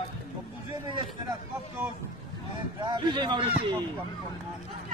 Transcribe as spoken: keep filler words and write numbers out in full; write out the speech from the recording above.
Powtórzymy jeszcze raz, powtórz. Bliżej, Maurycy!